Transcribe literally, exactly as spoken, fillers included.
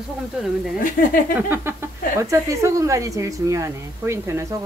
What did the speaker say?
소금 또 넣으면 되네. 어차피 소금 간이 제일 중요하네. 포인트는 소금.